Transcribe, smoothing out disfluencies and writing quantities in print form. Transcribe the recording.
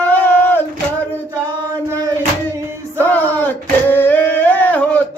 कर जा नहीं सकते हो।